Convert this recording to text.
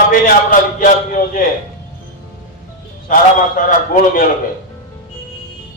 આપીને આપણા વિદ્યાર્થીઓ છે સારામાં સારા ગુણ મેળવે.